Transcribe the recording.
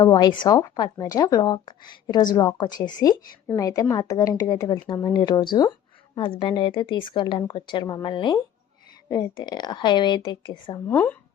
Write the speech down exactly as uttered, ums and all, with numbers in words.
Voice of Padmaja vlog. ఈరోజు vlog వచ్చేసి మేమైతే మా అత్తగారింటికి అయితే వెళ్తున్నామండి. ఈరోజు మా హస్బెండ్ అయితే తీసుకువెళ్ళడానికి వచ్చారు మమ్మల్ని. అయితే హైవే అయితే ఎక్కేసాము.